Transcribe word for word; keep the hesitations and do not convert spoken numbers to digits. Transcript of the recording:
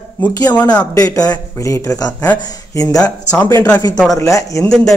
முக்கியமான அப்டேட்டை வெளியிட்டிருக்காங்க. இந்த சாம்பியன் டிராஃபி தொடரில் எந்தெந்த